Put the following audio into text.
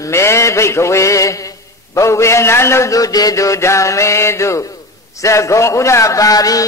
me bhikkhave pubbe ananussutesu dhammesu cakkhuṃ udapādi